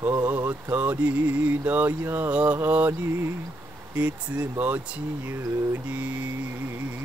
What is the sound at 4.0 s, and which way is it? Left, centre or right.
Speech, centre.